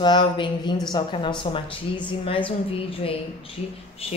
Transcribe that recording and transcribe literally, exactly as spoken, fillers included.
Pessoal, bem-vindos ao canal Somatize, mais um vídeo aí de